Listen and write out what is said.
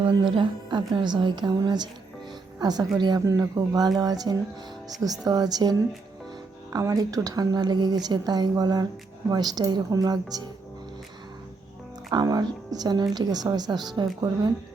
বন্ধুরা, আপনারা সবাই কেমন আছেন? আশা করি আপনারা খুব ভালো আছেন, সুস্থ আছেন। আমার একটু ঠান্ডা লেগে গেছে, তাই গলার ভয়েসটা এরকম লাগছে। আমার চ্যানেলটিকে সবাই সাবস্ক্রাইব করবেন।